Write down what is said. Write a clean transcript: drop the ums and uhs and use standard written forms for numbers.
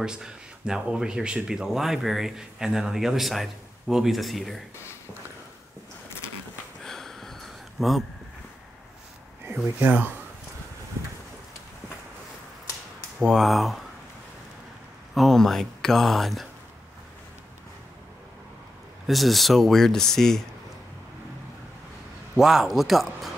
Now over here should be the library, and then on the other side will be the theater. Well, here we go. Wow. Oh my God. This is so weird to see. Wow, look up.